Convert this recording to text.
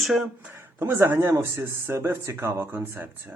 То ми заганяємо всі себе в цікаву концепцію.